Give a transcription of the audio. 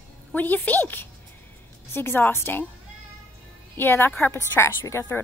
What do you think? It's exhausting. Yeah, that carpet's trash. We gotta throw it.